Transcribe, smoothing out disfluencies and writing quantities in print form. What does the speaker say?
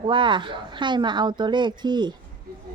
ว่าให้มาเอาตัวเลขที่